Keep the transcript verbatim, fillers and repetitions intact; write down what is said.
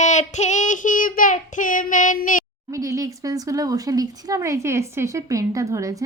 बैठे ही बैठे मैंने। আমি ডেলি এক্সপেন্সগুলো বসে লিখছিলাম, আর এই যে এসছে, এসে পেনটা ধরেছে।